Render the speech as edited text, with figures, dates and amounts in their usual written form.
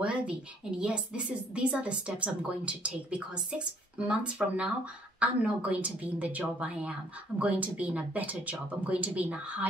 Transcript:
Worthy. And yes, these are the steps I'm going to take, because 6 months from now, I'm not going to be in the job I am. I'm going to be in a better job. I'm going to be in a higher